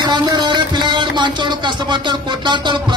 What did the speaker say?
అందరూ పిల్లగాడు మంచోడు, కష్టపడతాడు, కొట్లాడతాడు.